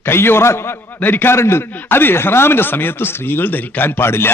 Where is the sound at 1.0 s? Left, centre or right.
Left.